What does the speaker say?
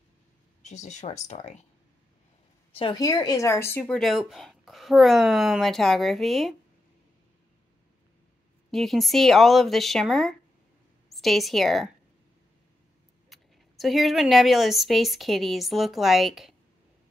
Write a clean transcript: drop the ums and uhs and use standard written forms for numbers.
Which is a short story. So here is our super dope chromatography. You can see all of the shimmer stays here. So here's what Nebula's Space Kitties look like.